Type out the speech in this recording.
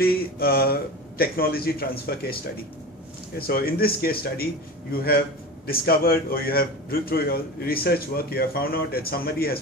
Technology transfer case study. Okay, so in this case study, you have discovered, or you have through your research work, you have found out that somebody has